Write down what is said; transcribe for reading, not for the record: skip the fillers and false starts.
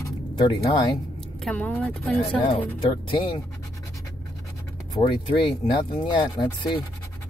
39. Come on, let's win something. 13. 43. Nothing yet. Let's see.